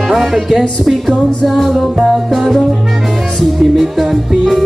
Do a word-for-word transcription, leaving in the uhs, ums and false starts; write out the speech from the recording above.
Abe Gaspi Gonzalo Mataro, City Metan.